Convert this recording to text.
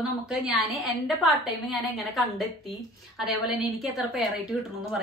നമുക്ക് ഞാൻ എന്റെ പാർട്ട് ടൈം ഞാൻ എങ്ങനെ കണ്ടെത്തി, അതേപോലെ തന്നെ എനിക്ക് എത്ര പേ റേറ്റ് കിട്ടണമെന്ന് പറയാം.